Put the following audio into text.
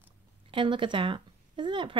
And look at that. Isn't that pretty?